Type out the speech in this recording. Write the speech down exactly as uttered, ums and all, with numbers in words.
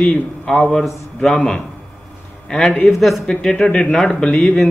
Hours drama. And if the spectator did not believe in.